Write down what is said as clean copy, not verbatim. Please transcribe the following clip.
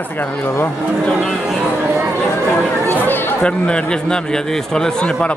Κάνε λίγο εδώ. Παίρνουν μερικές δυνάμεις γιατί οι στολές είναι πάρα.